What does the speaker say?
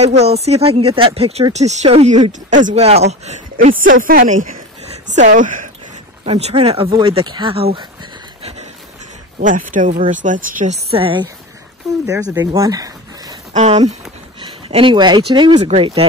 I will see if I can get that picture to show you as well. It's so funny. So I'm trying to avoid the cow leftovers, let's just say. Oh, there's a big one. Anyway, today was a great day.